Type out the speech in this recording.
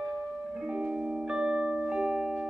(no speech)